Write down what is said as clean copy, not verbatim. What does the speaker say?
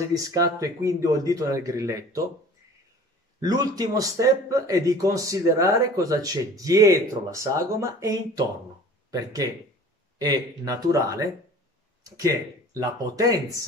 Di scatto e quindi ho il dito nel grilletto. L'ultimo step è di considerare cosa c'è dietro la sagoma e intorno, perché è naturale che la potenza